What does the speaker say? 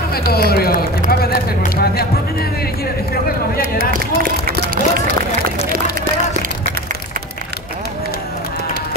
Με το όριο και πάμε δεύτερη προσπάθεια. Πάμε ένα χειροκρότημα, παιδιά, Γεράσιμο. Δώσε γιατί θέλει να το περάσει.